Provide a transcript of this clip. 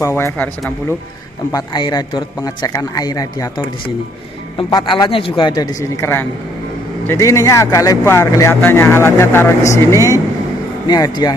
Bawah FR60, tempat air radiator, pengecekan air radiator di sini. Tempat alatnya juga ada di sini, keren. Jadi ininya agak lebar kelihatannya, alatnya taruh di sini. Ini hadiah.